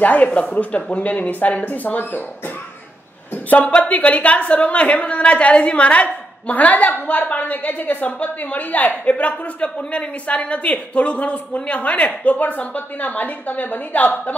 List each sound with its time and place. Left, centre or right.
0.0 s a woman's voice: left